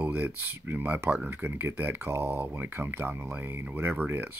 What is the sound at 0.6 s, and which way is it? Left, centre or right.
Speech, right.